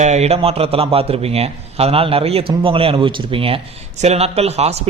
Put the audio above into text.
இடமாற்றத்தெல்லாம் பார்த்துருப்பீங்க. அதனால் நிறைய துன்பங்களையும் அனுபவிச்சிருப்பீங்க. சில நாட்கள் ஹாஸ்பிட்டல்.